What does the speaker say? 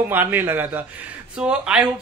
मारने लगा था। सो I hope.